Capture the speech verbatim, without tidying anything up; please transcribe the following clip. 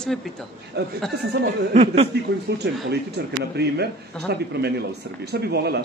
Si me pitao? Pitao sam samo da si ti kojim slučajem političarka, na primer, šta bi promenila u Srbiji? Šta bi volela?